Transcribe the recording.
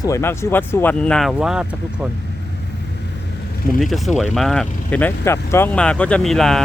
สวยมากชื่อวัดสุวรรณาวาสครับทุกคน มุมนี้จะสวยมาก เห็นไหมกลับกล้องมาก็จะมีร้า